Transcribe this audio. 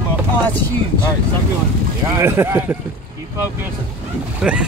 Oh, that's huge. All right, stop going. Yeah, all right. Keep focused.